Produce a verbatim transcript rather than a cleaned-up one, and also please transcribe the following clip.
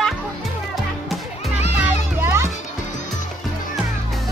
Merah putih, merah putih enam kali ya.